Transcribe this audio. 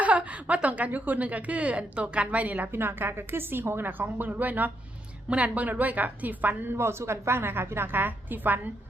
มาตรงกันอยู่คู่หนึ่งก็คืออันตัวกันไว้นี่แหละพี่น้องค่ะก็คือ46น่ะของเบิ่งแล้วรวยเนาะ มื้อนั้นเบิ่งแล้วรวยกับที่ฝันเว้าสู่กันฟังนะคะพี่น้องคะที่ฝัน